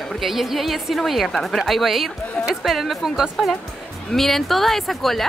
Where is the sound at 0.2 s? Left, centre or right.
Centre.